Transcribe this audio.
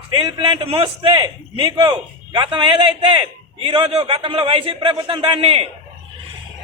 steel plant మూస్తే మీకు గతం ఏదైతే ఈ రోజు గతంలో వైసీపీ ప్రభుత్వం దాన్ని